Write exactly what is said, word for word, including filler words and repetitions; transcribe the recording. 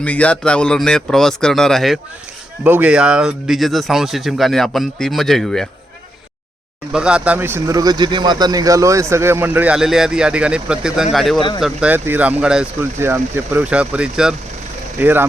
मी या ट्रॅव्हलरने प्रवास करणार आहे. बघूया या डी जेचं साऊंड सिस्टीम आणि आपण ती मजा घेऊया. बघा, आता आम्ही सिंधुदुर्गची टीम आता निघालो आहे. सगळे मंडळी आलेले आहेत या ठिकाणी. प्रत्येकजण गाडीवर चढत आहेत. ही रामगड हायस्कूलचे आमचे प्रयोगशाळा परिचर हे राम.